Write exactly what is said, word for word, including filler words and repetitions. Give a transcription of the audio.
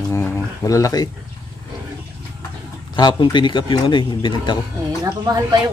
Uh, malalaki. Kahapon pinick up yung ano eh, yung binenta ko. Eh, napamahal pa yung